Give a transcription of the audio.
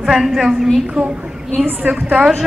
Wędrowniku, instruktorze.